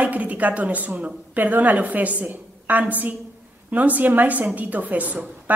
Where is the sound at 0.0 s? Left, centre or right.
Right.